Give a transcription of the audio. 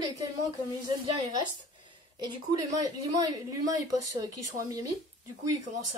Les caïmans, comme ils aiment bien, ils restent. Et du coup, l'humain, il pense qu'ils sont à Miami. Du coup, il commence.